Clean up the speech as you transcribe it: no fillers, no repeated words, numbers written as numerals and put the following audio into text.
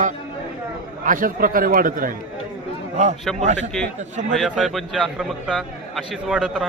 अशाच प्रकारे वाढत राहील. 100% भैयासाहेबांची आक्रमकता अशीच वाढत राहणार.